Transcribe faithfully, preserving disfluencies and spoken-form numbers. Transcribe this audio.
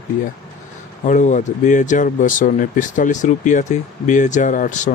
રૂપિયા. હળવદ બે હજાર બસો ને પિસ્તાલીસ રૂપિયાથી બે હજાર આઠસો.